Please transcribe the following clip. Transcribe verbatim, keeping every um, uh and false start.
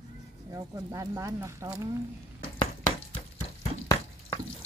เราคนบ้านบ้านนอกต้อง